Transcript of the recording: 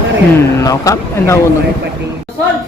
നോക്കാം എന്താവുന്നത്.